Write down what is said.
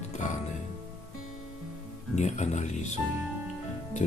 Oddany. Nie analizuj.